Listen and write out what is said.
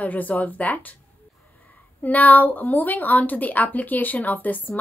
resolve that. Now, moving on to the application of this